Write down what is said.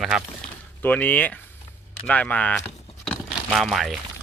นะครับ ตัวนี้ ได้มา ใหม่